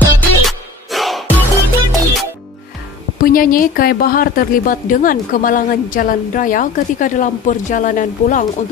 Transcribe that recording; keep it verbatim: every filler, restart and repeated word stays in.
Penyanyi Khai Bahar terlibat dengan kemalangan jalan raya ketika dalam perjalanan pulang untuk